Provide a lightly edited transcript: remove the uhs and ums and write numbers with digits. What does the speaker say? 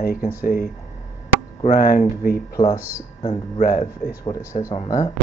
You can see ground, V plus and rev is what it says on that.